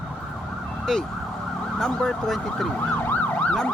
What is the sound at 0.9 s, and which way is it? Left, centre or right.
Speech, centre.